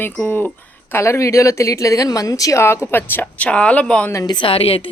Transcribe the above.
మీకు కలర్ వీడియోలో తెలియట్లేదు కానీ మంచి ఆకుపచ్చ, చాలా బాగుందండి శారీ అయితే.